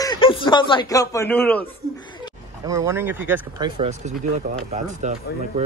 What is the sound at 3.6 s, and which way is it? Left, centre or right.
Speech, right.